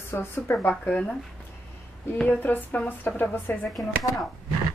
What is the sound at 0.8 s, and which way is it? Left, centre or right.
Speech, centre.